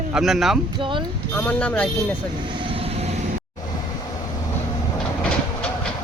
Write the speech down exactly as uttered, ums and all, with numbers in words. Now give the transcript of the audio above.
আপনার নাম? জল। আমার নাম রাইফুন নেসা।